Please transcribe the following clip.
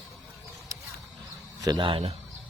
เสียดายนะ